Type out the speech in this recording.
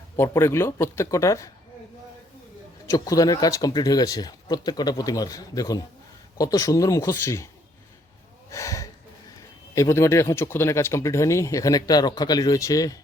পরপর এগুলো প্রত্যেক কটার চক্ষুদানের কাজ কমপ্লিট হয়ে গেছে, প্রত্যেক কটা প্রতিমার। দেখুন কত সুন্দর মুখশ্রী। এই প্রতিমাটির এখন চক্ষুদানের কাজ কমপ্লিট হয়নি। এখানে একটা রক্ষাকালী রয়েছে।